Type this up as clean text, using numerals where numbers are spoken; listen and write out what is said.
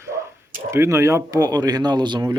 Відповідно, я по оригіналу замовляю.